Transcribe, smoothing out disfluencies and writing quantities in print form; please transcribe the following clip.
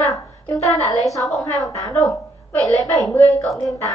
Nào, chúng ta đã lấy 6 cộng 2 bằng 8 rồi. Vậy lấy 70 cộng thêm 8.